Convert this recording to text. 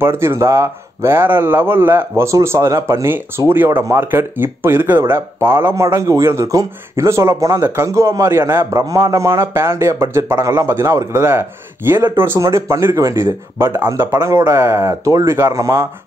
படுத்தியிருந்தா வேற லெவலில் வசூல் சாதனை பண்ணி சூர்யாவோட மார்க்கெட் இப்போ இருக்கிறத விட பல மடங்கு உயர்ந்திருக்கும். இன்னும் சொல்ல போனால் அந்த கங்குவா மாதிரியான பிரம்மாண்டமான pan India budget படங்கள்லாம் பார்த்தீங்கன்னா அவர் கிட்டத்தட்ட 7-8 வருஷம் முன்னாடி பண்ணியிருக்க வேண்டியது. பட் அந்த படங்களோட தோல்வி காரணமாக